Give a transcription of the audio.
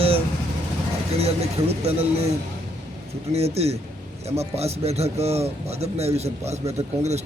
માર્કેટયાર્ડની ખેડૂત પેનલની ચૂંટણી હતી, એમાં 5 બેઠક ભાજપને આવી છે, 5 બેઠક કોંગ્રેસ.